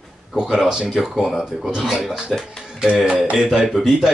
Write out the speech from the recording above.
ここからは新曲コーナーということになりまして、A タイプ B タイプ。